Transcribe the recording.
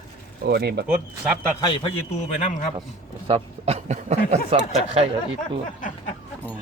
โอ้นี่บัก กดซับตะไคร้พระยีตูไปน้ำครับ ซับ ซับตะไคร้เอาอีตู้